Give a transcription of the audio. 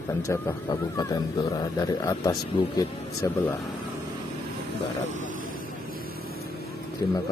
Capah, Kabupaten Blora dari atas bukit sebelah barat. Terima